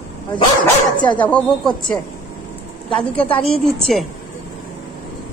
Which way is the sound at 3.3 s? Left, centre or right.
Left.